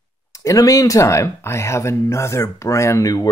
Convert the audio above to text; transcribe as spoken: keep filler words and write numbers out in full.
In the meantime, I have another brand new